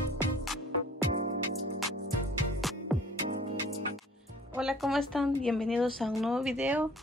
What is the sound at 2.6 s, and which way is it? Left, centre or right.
Music, centre.